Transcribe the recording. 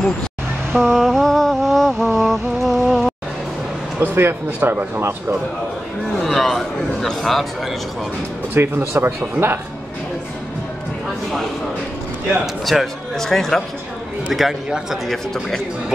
Moet. Wat vind jij van de Starbucks normaal gesproken? Ja, dat gaat eigenlijk niet zo gewoon. Wat vind je van de Starbucks van vandaag? Ja. Serieus, het is geen grapje. De guy die hierachter staat, die heeft het ook echt.